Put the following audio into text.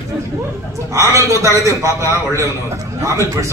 ಆಮೇಲೆ ಗೊತ್ತಾಗುತ್ತೆ ಪಾಪ ಒಳ್ಳೆಯವನು ಅಂತ. ಆಮೇಲೆ ಬಿಡ್ಸ.